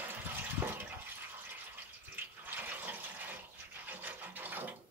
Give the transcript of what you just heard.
(no speech)